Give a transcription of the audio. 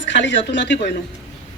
ખાલી જતું નથી કોઈનું.